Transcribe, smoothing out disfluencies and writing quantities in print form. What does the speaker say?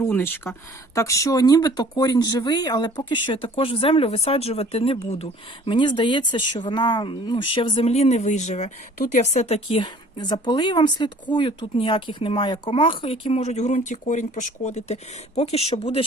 Брунечка. Так що нібито корінь живий, але поки що я також в землю висаджувати не буду. Мені здається, що вона, ну, ще в землі не виживе. Тут я все-таки за поливом слідкую, тут ніяких немає комах, які можуть в ґрунті корінь пошкодити. Поки що буде.